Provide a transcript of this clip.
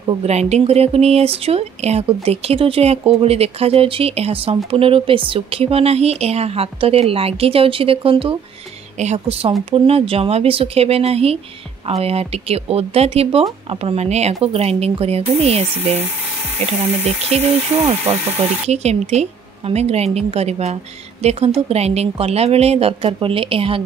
Grinding କରିବାକୁ ନେଇ ଆସିଛୁ। ଏହାକୁ ଦେଖିଦେଉଛୁ ଏହା କେଉଁଭଳି ଦେଖାଯାଉଛି। ଏହା ସମ୍ପୂର୍ଣ୍ଣ ରୂପେ ଶୁଖିବ ନାହିଁ, ଏହା ହାତରେ ଲାଗିଯାଉଛି। ଦେଖନ୍ତୁ, ଏହାକୁ ସମ୍ପୂର୍ଣ୍ଣ ଜମା ବି ଶୁଖେଇବେ ନାହିଁ, ଆଉ ଏହା ଟିକେ ଓଦା ଥିବ। ଆପଣମାନେ ଏହାକୁ ଗ୍ରାଇଣ୍ଡିଙ୍ଗ କରିବାକୁ ନେଇ ଆସିବେ। ଏଠାରେ ଆମେ ଦେଖେଇ ଦେଉଛୁ ଅଳ୍ପ ଅଳ୍ପ କରିକି କେମିତି ଆମେ ଗ୍ରାଇଣ୍ଡିଙ୍ଗ କରିବା। ଦେଖନ୍ତୁ, ଗ୍ରାଇଣ୍ଡିଙ୍ଗ କଲାବେଳେ ଦରକାର ପଡ଼ିଲେ ଏହା।